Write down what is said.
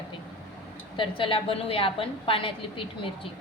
तर चला बनवूया आपण पाण्यातली पीठ मिरची.